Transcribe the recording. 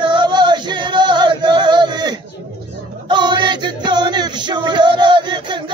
Ur iteddu nekcum ara di qenda